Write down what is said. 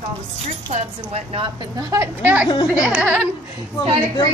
All the strip clubs and whatnot, but not back then. It's kind of crazy.